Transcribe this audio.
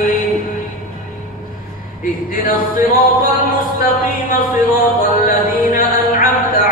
اهدنا الصراط المستقيم صراط الذين أنعمت.